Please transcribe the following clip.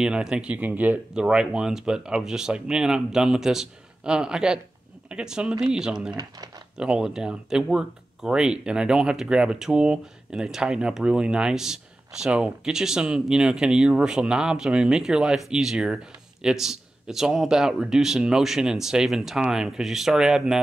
And I think you can get the right ones, but I was just like, man, I'm done with this. I got some of these on there to hold it down. They work great, and I don't have to grab a tool, and they tighten up really nice. So get you some, you know, kind of universal knobs. I mean, make your life easier. It's all about reducing motion and saving time, because you start adding that